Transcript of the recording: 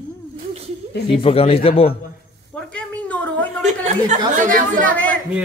¿Y por qué no le diste vos? ¿Por qué me ignoró y no ve que le dije? No le voy a ver.